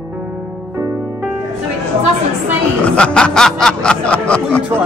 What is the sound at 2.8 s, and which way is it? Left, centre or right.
Snicker, centre.